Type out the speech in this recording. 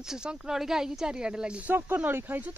ଶଙ୍ଖନଳି ଖାଇକି ଚାରିଆଡେ ଲାଗି। ଶଙ୍ଖ ନଳି ଖାଇଛୁ।